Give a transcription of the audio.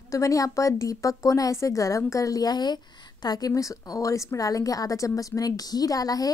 तो मैंने यहाँ पर दीपक को ना ऐसे गर्म कर लिया है ताकि मैं, और इसमें डालेंगे आधा चम्मच मैंने घी डाला है।